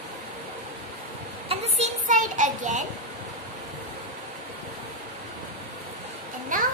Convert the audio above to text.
And the same side again. And now